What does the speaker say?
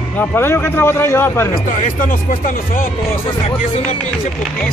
No, para el año que entra otra yo, padre. Esto nos cuesta a nosotros. Aquí es una pinche putiza.